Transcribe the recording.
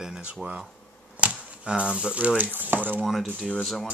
In as well. But really what I wanted to do is I wanted